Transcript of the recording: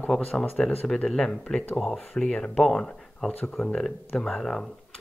Kvar på samma ställe så blev det lämpligt att ha fler barn. Alltså kunde de här.